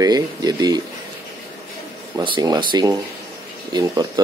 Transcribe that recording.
Jadi masing-masing inverter.